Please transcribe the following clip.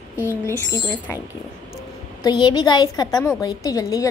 English की quiz, thank you. तो ये भी गाइस ख़त्म हो गई इतनी जल्दी।